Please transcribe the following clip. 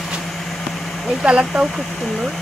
এই কালারটাও খুব সুন্দর।